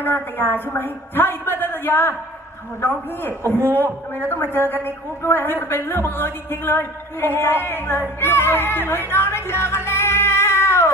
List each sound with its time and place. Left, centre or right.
0.0 s speech: left
3.2 s speech: left